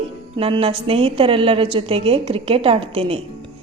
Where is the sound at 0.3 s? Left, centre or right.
Right.